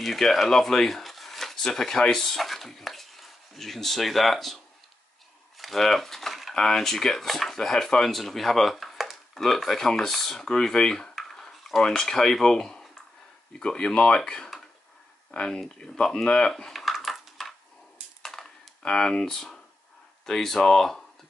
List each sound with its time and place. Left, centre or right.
0.0 s speech: centre
5.6 s speech: centre
11.1 s dishes: centre
11.8 s speech: centre
16.8 s a sound: centre
18.8 s speech: centre